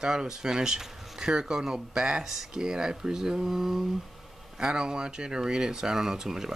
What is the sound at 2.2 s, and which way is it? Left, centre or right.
Speech, centre.